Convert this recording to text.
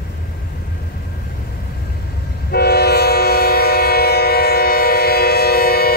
(no speech)